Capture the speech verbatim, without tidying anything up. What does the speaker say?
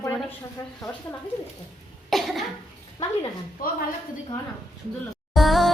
সবার সাথে মাখলি তো? মাখলি না কেন? ও ভালো লাগছে, তুই খা না, সুন্দর।